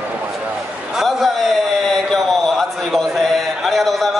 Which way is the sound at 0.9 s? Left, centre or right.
Centre.